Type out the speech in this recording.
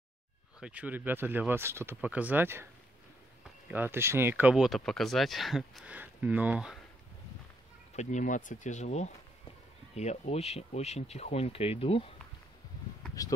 Хочу, ребята, для вас что-то показать. А точнее, кого-то показать. Но подниматься тяжело. Я очень-очень тихонько иду, чтобы